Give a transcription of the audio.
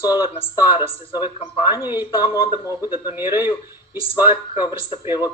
Solarna stara se zove kampanja i tamo onda mogu da doniraju i svaka vrsta priloga.